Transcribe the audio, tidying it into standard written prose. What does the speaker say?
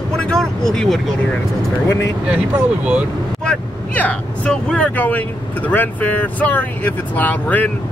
Wouldn't go to, well, he would go to the Renaissance Fair, wouldn't he? Yeah, he probably would. But yeah, so we are going to the Ren Fair. Sorry if it's loud. We're in